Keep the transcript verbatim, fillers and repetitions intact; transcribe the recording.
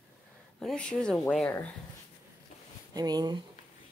I wonder if she was aware. I mean,